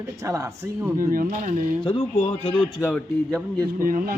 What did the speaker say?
అంటే చాలా అసహ్యంగా ఉంటుంది. ఉన్నానండి. చదువుకో, చదవచ్చు కాబట్టి జపం చేసుకో. నేనున్నాను.